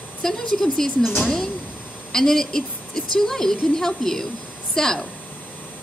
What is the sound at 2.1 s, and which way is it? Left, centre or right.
A woman's voice, centre.